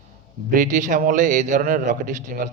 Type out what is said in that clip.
British আমলে এই ধরনের রকেট স্টিমার।